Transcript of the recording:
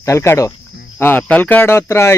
ತಲಕಾಡು. ತಲಕಾಡು ಹತ್ರ.